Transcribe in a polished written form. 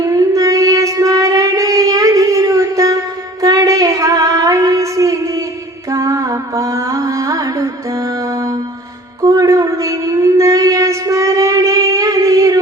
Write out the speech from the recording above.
ನಿನ್ನಯ ಸ್ಮರಣೆಯ ನಿರುತ ಕಡೆ ಹಾಯಿಸಿನಿ ಕಾಪಾಡುತ್ತ. ಕೊಡು ನಿನ್ನಯ ಸ್ಮರಣೆಯ.